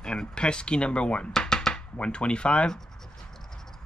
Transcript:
And pesky number 1. 125.